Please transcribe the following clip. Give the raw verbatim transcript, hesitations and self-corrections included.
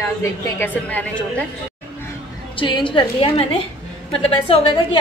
देखते हैं कैसे मैनेज होता है। चेंज कर लिया है मैंने, मतलब ऐसा हो गया था कि।